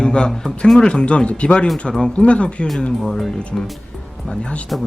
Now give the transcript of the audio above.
이유가 생물을 점점 이제 비바리움처럼 꾸며서 키우시는 걸 요즘 많이 하시다 보니까.